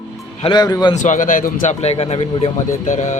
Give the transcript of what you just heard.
Hello everyone, स्वागत आहे तुमचं आपल्या एका नवीन व्हिडिओमध्ये. तर